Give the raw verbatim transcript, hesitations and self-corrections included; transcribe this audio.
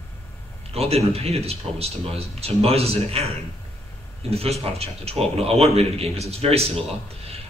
God then repeated this promise to Moses, to Moses and Aaron in the first part of chapter twelve. And I won't read it again because it's very similar.